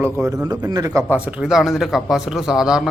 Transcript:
വരുന്നുണ്ട്. പിന്നെ ഒരു കപ്പാസിറ്റർ. ഇതാണ് ഇതിന്റെ കപ്പാസിറ്റർ. സാധാരണ.